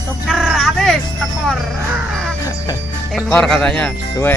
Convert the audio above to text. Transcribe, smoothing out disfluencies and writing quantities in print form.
Tuker habis, tekor. Tekor katanya, suwe.